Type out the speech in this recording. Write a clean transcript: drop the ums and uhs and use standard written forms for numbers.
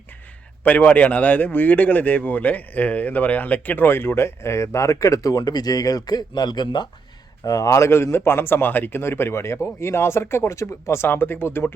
പരിപാടിയാണ്. അതായത് വീടുകൾ ഇതേപോലെ എന്താ പറയുക, ലക്കി ഡ്രോയിലൂടെ നറുക്കെടുത്തുകൊണ്ട് വിജയികൾക്ക് നൽകുന്ന ആളുകളിൽ നിന്ന് പണം സമാഹരിക്കുന്ന ഒരു പരിപാടി. അപ്പോൾ ഈ നാസർക്ക് കുറച്ച് സാമ്പത്തിക ബുദ്ധിമുട്ട്.